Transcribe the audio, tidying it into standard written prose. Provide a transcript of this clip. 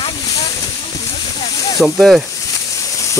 Sawmte.